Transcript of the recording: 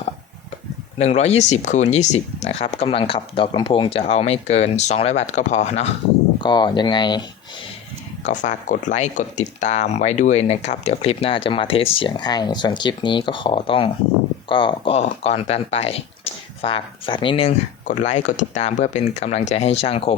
120คูณ20 นะครับกำลังขับดอกลำโพงจะเอาไม่เกิน 200 วัตต์ก็พอเนาะก็ยังไง ก็ฝากกดไลค์กดติดตามไว้ด้วยนะครับ เดี๋ยวคลิปหน้าจะมา test เสียงให้ ส่วนคลิปนี้ก็ขอต้องก็ก่อนกันไป ฝากนิดนึง กดไลค์กดติดตามเพื่อเป็นกำลังใจให้ช่างคม